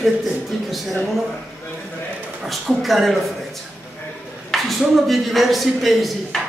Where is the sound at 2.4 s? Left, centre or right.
Centre.